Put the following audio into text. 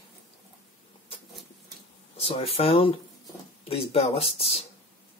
So I found these ballasts.